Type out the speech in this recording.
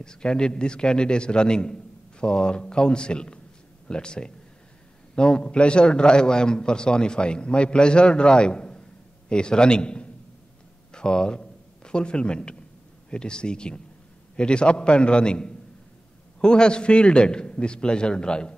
This candidate is running for council, let's say. Now, pleasure drive I am personifying. My pleasure drive is running for fulfillment. It is seeking. It is up and running. Who has fielded this pleasure drive?